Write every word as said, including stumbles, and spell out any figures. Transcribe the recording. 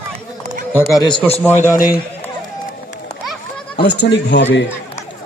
Dhaka racecourse ময়দানে আনুষ্ঠানিকভাবে।